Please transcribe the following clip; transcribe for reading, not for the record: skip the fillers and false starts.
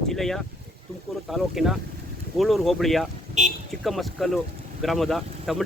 ಜಿಲ್ಲೆಯ ತುಮಕೂರು ತಾಲೂಕಿನ ಗೂಳೂರು ಹೋಬಳಿಯ ಚಿಕ್ಕಮಸ್ಕಲ್ಲು ಗ್ರಾಮದ.